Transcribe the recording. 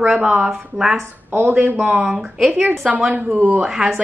Rub off, lasts all day long. If you're someone who has